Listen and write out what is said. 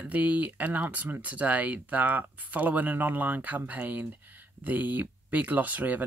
The announcement today that following an online campaign, the Big Lottery have